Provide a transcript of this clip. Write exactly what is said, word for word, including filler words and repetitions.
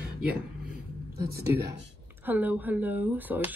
Yeah, let's do that. Hello, hello. So I